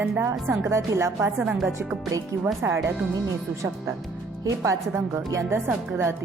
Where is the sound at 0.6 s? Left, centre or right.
Right.